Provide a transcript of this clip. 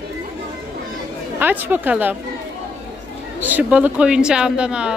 Aç bakalım. Şu balık oyuncağından al.